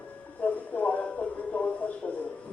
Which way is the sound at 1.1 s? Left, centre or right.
Left.